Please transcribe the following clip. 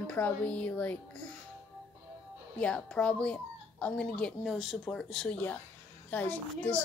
Probably like, yeah, probably I'm gonna get no support. So yeah, guys, this.